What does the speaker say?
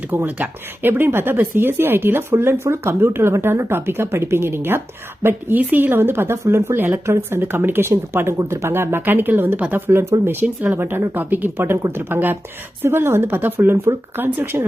இருக்கு உங்களுக்கு. எப்படின்னு பார்த்தா, இப்போ சிஎஸ்சி ஐடியில் full and full computer ரெலவெண்ட்டான டாப்பிக்காக படிப்பீங்க நீங்கள். பட் இசிஇல வந்து பார்த்தா full and full electronics and communication important கொடுத்துருப்பாங்க. மெக்கானிக்கல் வந்து பார்த்தா full and full machines ரெலவெண்ட்டான topic important கொடுத்துருப்பாங்க. சிவிலில் வந்து பார்த்தா full and full construction.